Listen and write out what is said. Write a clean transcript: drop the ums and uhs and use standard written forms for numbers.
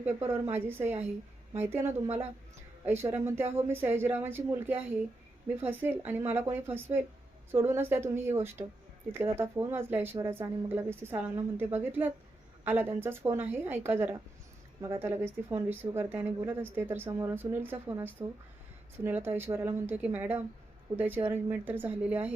पेपरवर माझी सही आहे, माहिती आहे ना तुम्हाला? ऐश्वर्या म्हणते, अहो मी सयाजीरावांची मुलगी आहे, मी फसेल आणि मला कोणी फसवेल, सोडूनच द्या तुम्ही ही गोष्ट. तितक्यात आता फोन वाजला ऐश्वर्याचा आणि मग लगेच ती सारंगला म्हणते, बघितलं, आला त्यांचाच फोन आहे, ऐका जरा. मग आता लगेच ती फोन रिसीव्ह करते आणि बोलत असते, तर समोरून सुनीलचा फोन असतो. सुनील आता ऐश्वर्याला म्हणतो की मॅडम, उद्याची अरेंजमेंट तर झालेली आहे.